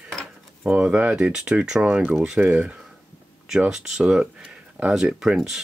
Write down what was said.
I've added two triangles here just so that as it prints